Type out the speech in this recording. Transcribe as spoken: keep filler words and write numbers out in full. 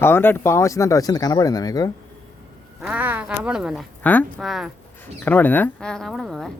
అవునంటే అటు పాము వచ్చిందంటే వచ్చింది, కనపడిందా మీకు? కనపడు మన. ఆ? కనపడిందా? కనపడు.